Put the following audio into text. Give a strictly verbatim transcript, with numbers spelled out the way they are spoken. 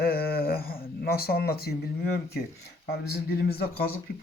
Nasıl anlatayım bilmiyorum ki. Hani bizim dilimizde kazık.